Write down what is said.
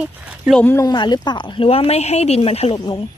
ล้มลงมาหรือเปล่า หรือว่าไม่ให้ดินมันถล่มลง